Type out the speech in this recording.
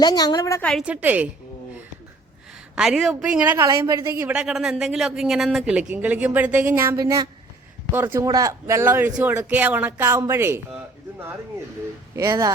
ഇല്ല, ഞങ്ങളിവിടെ കഴിച്ചിട്ടേ അരി തൊപ്പി ഇങ്ങനെ കളയുമ്പോഴത്തേക്ക് ഇവിടെ കിടന്ന് എന്തെങ്കിലുമൊക്കെ ഇങ്ങനെ ഒന്ന് കിളിക്കും. കിളിക്കുമ്പോഴത്തേക്ക് ഞാൻ പിന്നെ കുറച്ചും കൂടെ വെള്ളം ഒഴിച്ചു കൊടുക്കുക ഉണക്കാവുമ്പോഴേ. ഇത് നാരങ്ങയല്ലേ? ഏതാ?